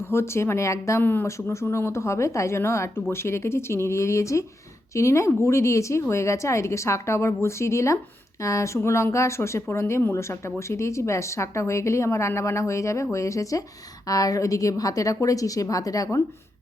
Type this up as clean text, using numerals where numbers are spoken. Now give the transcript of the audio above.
হচ্ছে, মানে একদম শুকনো শুকনো মতো হবে, তাই জন্য একটু বসিয়ে রেখেছি। চিনি দিয়ে দিয়েছি, চিনি নয় গুঁড়ি দিয়েছি, হয়ে গেছে। আর এদিকে শাকটা আবার বসিয়ে দিলাম, শুকনো লঙ্কা সর্ষে ফোড়ন দিয়ে মূলো শাকটা বসিয়ে দিয়েছি। ব্যাস, শাকটা হয়ে গেলেই আমার রান্নাবান্না হয়ে যাবে, হয়ে এসেছে। আর ওইদিকে ভাতেটা করেছি, সেই ভাতেটা এখন।